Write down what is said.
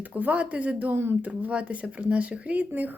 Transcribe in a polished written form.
Слідкувати за домом, турбуватися про наших рідних.